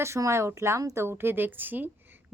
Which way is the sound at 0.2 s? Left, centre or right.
Right.